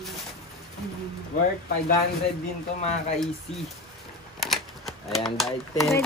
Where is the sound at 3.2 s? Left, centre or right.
Centre.